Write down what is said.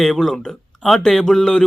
ടേബിളുണ്ട്. ആ ടേബിളിൽ ഒരു